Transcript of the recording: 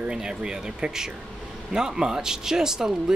In every other picture. Not much, just a little.